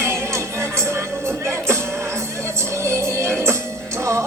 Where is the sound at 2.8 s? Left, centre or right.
Right.